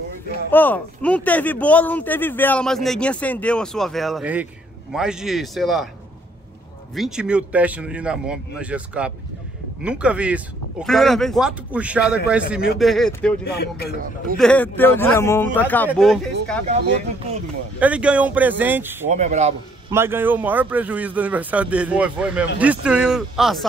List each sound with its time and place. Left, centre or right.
0.5 s speech: centre
7.0 s speech: centre
13.4 s speech: left
14.4 s speech: centre
17.7 s speech: centre
19.0 s a man's voice: right
19.9 s speech: centre